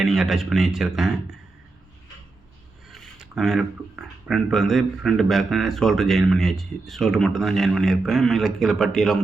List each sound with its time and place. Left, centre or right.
0.0 s speech: centre
2.9 s speech: centre